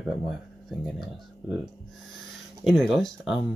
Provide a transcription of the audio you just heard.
About my fingernails. Ugh. Anyway, guys,